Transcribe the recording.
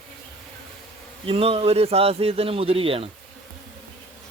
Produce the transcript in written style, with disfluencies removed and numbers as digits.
ഇന്ന് ഒരു സാഹസികത്തിന് മുതിരുകയാണ്.